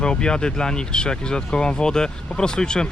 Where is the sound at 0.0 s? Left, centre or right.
Left.